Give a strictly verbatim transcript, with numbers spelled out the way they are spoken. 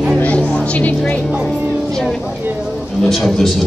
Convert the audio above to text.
She did great. And let's hope this is.